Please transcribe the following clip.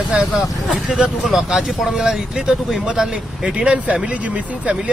आसा, इतली जर तुका लोकांची पडोन गेल्यार, इतली तर तुका हिम्मत आहली. 89 फॅमिली जी मिसींग फॅमिली.